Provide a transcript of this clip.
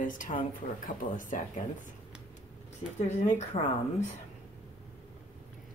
His tongue for a couple of seconds. See if there's any crumbs.